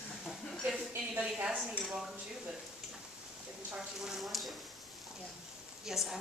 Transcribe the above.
If anybody has any, you're welcome to, but they can talk to you one-on-one too. Yeah. Yes, I